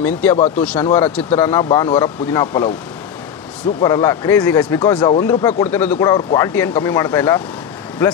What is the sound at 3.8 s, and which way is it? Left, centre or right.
Speech, centre.